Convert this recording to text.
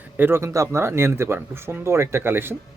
এটাও কিন্তু আপনারা নিয়ে নিতে পারেন। খুব সুন্দর একটা কালেকশন।